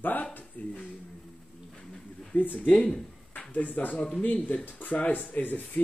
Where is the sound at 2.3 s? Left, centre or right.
Left.